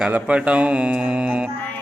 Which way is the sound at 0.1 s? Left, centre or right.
Centre.